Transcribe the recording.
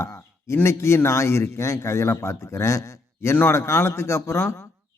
இன்னைக்கு நான் இருக்கேன், கையில் பார்த்துக்கிறேன். என்னோட காலத்துக்கு அப்புறம்.